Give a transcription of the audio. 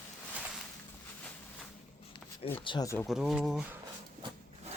1차적으로.